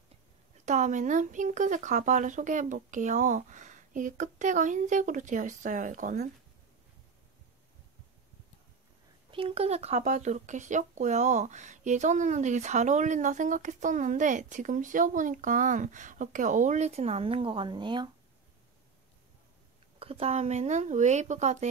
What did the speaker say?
그 다음에는 핑크색 가발을 소개해볼게요. 이게 끝에가 흰색으로 되어 있어요, 이거는. 핑크색 가발도 이렇게 씌웠고요. 예전에는 되게 잘 어울린다 생각했었는데 지금 씌워보니까 이렇게 어울리진 않는 것 같네요. 그 다음에는 웨이브가 된